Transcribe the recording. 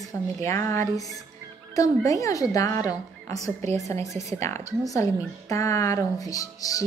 Familiares também ajudaram a suprir essa necessidade, nos alimentaram, vestiram.